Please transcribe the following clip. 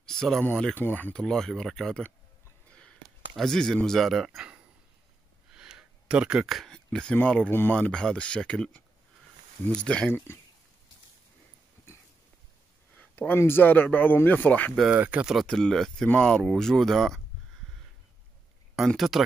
السلام عليكم ورحمة الله وبركاته. عزيزي المزارع، تركك لثمار الرمان بهذا الشكل المزدحم، طبعا المزارع بعضهم يفرح بكثرة الثمار ووجودها، أن تترك.